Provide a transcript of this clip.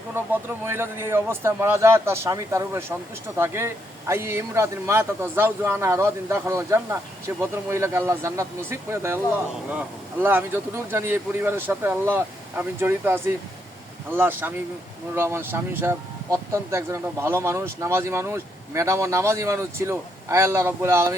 কোনো ভদ্র মহিলা যদি এই অবস্থায় মারা যায়, তার স্বামী তার উপরে সন্তুষ্ট থাকে, আই ইমরাতিন মা তাত জাউজু আনহা রাদিন দাখালাল জান্নাহ, সে ভদ্র মহিলাকে আল্লাহ জান্নাত নসিব করে দেয়। আল্লাহ আল্লাহ আমি যতটুকু জানি এই পরিবারের সাথে আল্লাহ আমি জড়িত আছি। আল্লাহ স্বামী নুর রহমান স্বামী সাহেব অত্যন্ত একজন একটা ভালো মানুষ, নামাজি মানুষ, ম্যাডামও নামাজি মানুষ ছিল। আয় আল্লাহ রব্বুল আলামিন।